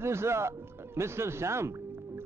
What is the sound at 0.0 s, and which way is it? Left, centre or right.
A man's voice, right.